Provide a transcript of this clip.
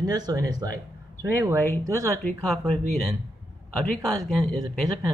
Nissel in his life. So anyway, those are three cards for the reading. Our three cards again is the Page of